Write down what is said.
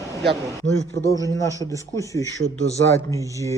Дякую. Ну і в продовженні нашу дискусію щодо задньої.